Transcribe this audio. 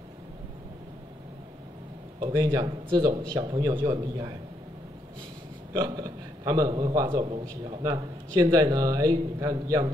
我跟你讲，这种小朋友就很厉害，他们很会画这种东西哈。那现在呢，哎，你看一样。